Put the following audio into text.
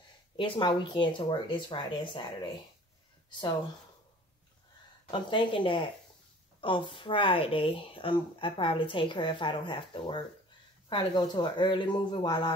It's my weekend to work this Friday and Saturday. So I'm thinking that on Friday, I probably take her if I don't have to work. Probably go to an early movie while I